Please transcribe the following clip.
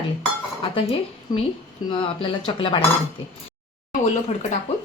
आता हे मी आपल्याला चकल्या पाडायला घेते. ओलं फडकं टाकून.